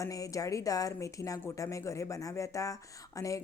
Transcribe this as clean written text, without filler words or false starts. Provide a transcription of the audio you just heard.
અને જાળીદાર મેથીના ગોટા મેં ઘરે બનાવ્યા હતા અને.